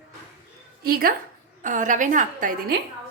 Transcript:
ಈಗ ರವೆನ ಹಾಕ್ತಾಯಿದ್ದೀನಿ.